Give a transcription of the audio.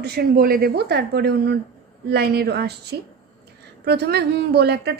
বলে দেবো, তারপরে অন্য লাইনের আসছি। প্রথমে হুম বলে একটা।